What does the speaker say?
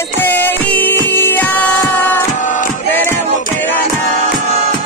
Este día tenemos que ganar.